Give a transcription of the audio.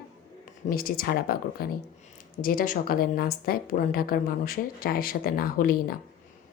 মিষ্টি ছাড়া বাকরখানি, যেটা সকালের নাস্তায় পুরান ঢাকার মানুষের চায়ের সাথে না হলেই না।